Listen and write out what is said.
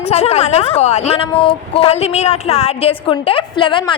ఒకసారి కలిపేసుకోవాలి. మనము కొత్తిమీర అట్లా యాడ్ చేసుకుంటే ఫ్లేవర్.